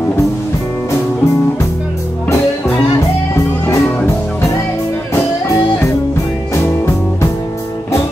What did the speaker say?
Well, I headed out for Vegas.